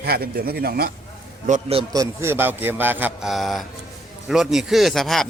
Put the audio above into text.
ภาพเดิมๆนะพี่น้องเนาะ รถเริ่มต้นคือเบาเกมว่าครับ รถนี่คือสภาพ